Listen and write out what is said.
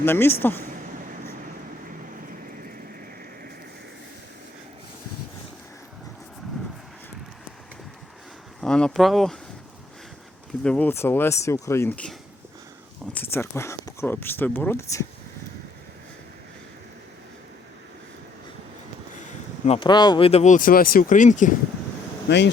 На місто. А направо піде вулиця Лесі Українки. Оце церква Покрови Пресвятої Богородиці. Направо вийде вулиця Лесі Українки на